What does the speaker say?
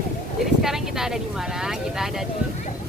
Jadi sekarang kita ada di mana? Kita ada di